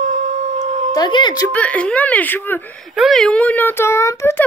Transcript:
T'inquiète, tu peux. Non mais je peux. Non mais on entend un peu ta.